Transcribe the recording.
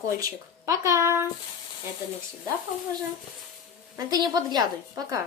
Колокольчик. Пока! Это мы сюда положим. А ты не подглядывай. Пока.